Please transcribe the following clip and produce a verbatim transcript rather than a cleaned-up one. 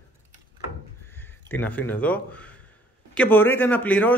Την αφήνω εδώ. Και μπορείτε να πληρώσετε.